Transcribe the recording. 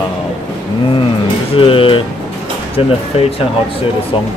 这是真的非常好吃的松。